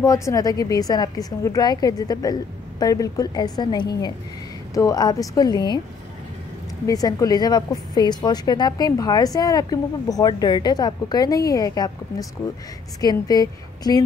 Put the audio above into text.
बहुत सुना था कि बेसन आपकी स्किन को ड्राई कर देता है, पर बिल्कुल ऐसा नहीं है। तो आप इसको लें, बेसन को ले, जब आपको फेस वॉश करना है, आप कहीं बाहर से हैं और आपके मुंह पर बहुत डर्ट है, तो आपको करना ही है कि आपको अपने स्किन पे क्लीन।